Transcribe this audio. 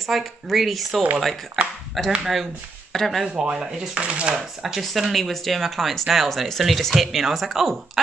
It's like really sore. Like I don't know why, like it just really hurts. I just suddenly was doing my client's nails and it suddenly just hit me and I was like, oh,